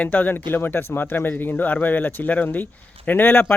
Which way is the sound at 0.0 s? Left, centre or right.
Left.